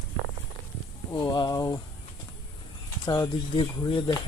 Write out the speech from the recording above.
Wow, চারিদিক দিয়ে ঘুরিয়ে দেখা।